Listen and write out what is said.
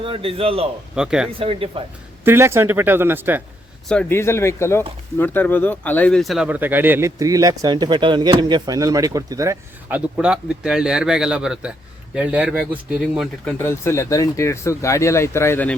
Diesel. 375. 3,75,000 ಅಷ್ಟೇ. So diesel vehicle ನೋಡ್ತಾ ಇರ್ಬೋದು. ಅಲಾಯ್ ವೀಲ್ಸ್ ಎಲ್ಲ ಬರುತ್ತೆ ಗಾಡಿಯಲ್ಲಿ. 3,75,000ಗೆ ನಿಮಗೆ ಫೈನಲ್ ಮಾಡಿ ಕೊಡ್ತಿದ್ದಾರೆ. ಅದು ಕೂಡ ವಿತ್ ಎರಡು ಏರ್ ಬ್ಯಾಗ್ ಎಲ್ಲ ಬರುತ್ತೆ. ಎರಡು air bag, steering mounted controls, leather interiors, ಗಾಡಿ ಎಲ್ಲ ಈ ಥರ ಇದೆ.